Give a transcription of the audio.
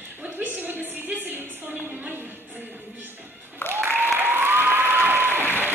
Вот вы сегодня свидетели исполнения моей заветной мечты.